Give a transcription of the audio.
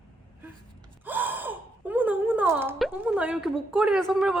어머나 어머나 어머나, 이렇게 목걸이를 선물.